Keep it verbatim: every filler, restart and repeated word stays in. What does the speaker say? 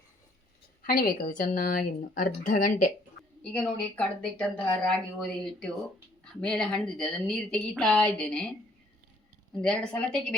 ಹಣಿಬೇಕದು ಚೆನ್ನಾಗಿ ಇನ್ನು ಅರ್ಧ ಗಂಟೆ. ಈಗ ನೋಡಿ, ಕಡ್ದಿಟ್ಟಂತಹ ರಾಗಿ ಗೋಧಿ ಹಿಟ್ಟು ಮೇಲೆ ಹಣಿದಿದೆ. ಅದನ್ನು ನೀರು ತೆಗೀತಾ ಇದ್ದೇನೆ. ಒಂದೆರಡು ಸಲ ತೆಗಿಬೇಕು.